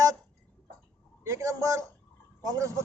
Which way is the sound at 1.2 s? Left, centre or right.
Right.